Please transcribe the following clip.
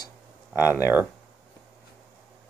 On there.